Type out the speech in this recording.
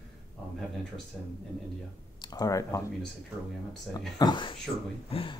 have an interest in India. All right. I didn't mean to say purely, I meant to say surely.